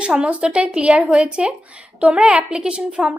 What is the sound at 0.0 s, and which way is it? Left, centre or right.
A woman's voice, right.